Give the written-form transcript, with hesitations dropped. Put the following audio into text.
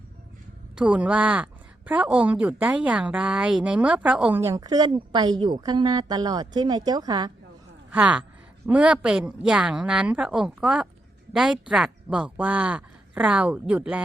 ทูลว่าพระองค์หยุดได้อย่างไร ในเมื่อพระองค์ยังเคลื่อนไปอยู่ข้างหน้าตลอดใช่ไหมเจ้าคะ ค่ะ เมื่อเป็นอย่างนั้นพระองค์ก็ได้ตรัสบอกว่าเราหยุดแล้ว